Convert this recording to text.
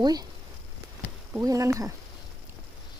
อุ้ย อุ้ย นั่นค่ะ